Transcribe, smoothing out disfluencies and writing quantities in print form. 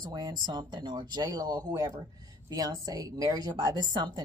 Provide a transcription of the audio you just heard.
Wearing something, or J-Lo or whoever, Beyonce, Mary J. Blige, something.